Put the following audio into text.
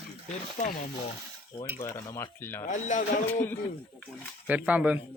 പെരുപ്പാമ്പോ? ഓന് വേറെ മട്ടില്ല. പെരുപ്പാമ്പ്.